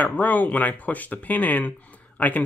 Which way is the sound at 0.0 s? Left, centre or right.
Left.